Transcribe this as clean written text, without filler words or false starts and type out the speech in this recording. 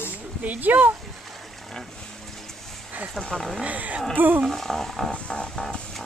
Lé idio. Sa pa bon. Boum.